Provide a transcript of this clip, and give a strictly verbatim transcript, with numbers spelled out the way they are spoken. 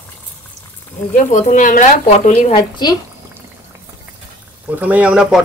এই যে প্রথমে আমরা পটলই ভাজছি। প্রথমেই আমরা।